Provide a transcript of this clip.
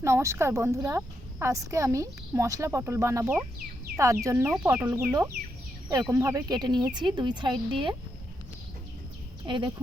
নমস্কার বন্ধুরা, আজকে আমি মশলা পটল বানাবো। তার জন্য পটলগুলো এরকমভাবে কেটে নিয়েছি দুই সাইড দিয়ে। এই দেখুন।